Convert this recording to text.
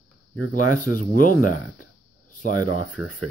Your glasses will not slide off your face.